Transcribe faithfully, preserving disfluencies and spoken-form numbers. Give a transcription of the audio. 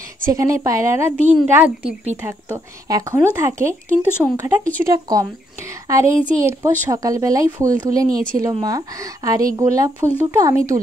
সেখানে পায়রারা দিন রাত দিব্যি থাকতো, এখনও থাকে, কিন্তু সংখ্যাটা কিছুটা কম। আর এই যে এরপর সকালবেলায় ফুল তুলে নিয়েছিল মা, আর এই গোলাপ ফুল দুটো আমি তুলে।